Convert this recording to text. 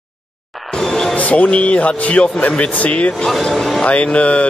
Sony hat hier auf dem MWC eine